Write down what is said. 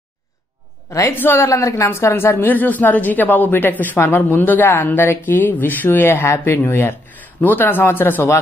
రైతు సోదరులందరికీ నమస్కారం సార్. మీరు చూస్తున్నారు GK Babu BTech fish farmer. ముందుగా అందరికీ wish you a happy new year, నూతన సంవత్సర.